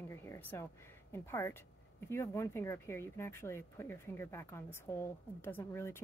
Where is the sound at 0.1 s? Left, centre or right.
Centre.